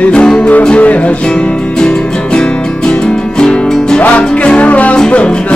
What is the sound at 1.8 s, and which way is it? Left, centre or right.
Music, centre.